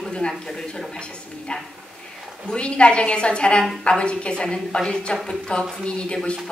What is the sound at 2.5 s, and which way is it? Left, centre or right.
Speech, left.